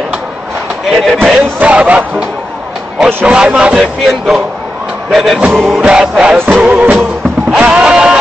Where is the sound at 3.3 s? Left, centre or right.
Centre.